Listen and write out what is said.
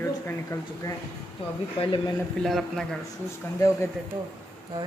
हो चुका, निकल चुके हैं। तो अभी पहले मैंने फ़िलहाल अपना घर शूज़ गंदे हो गए थे तो।